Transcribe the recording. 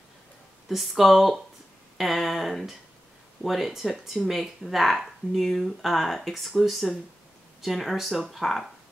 The sculpt and what it took to make that new exclusive Jyn Erso pop.